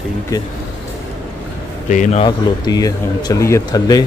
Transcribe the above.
ٹھیک اے، ٹرین آ کھلوتی اے، ہن چلیے تھلے۔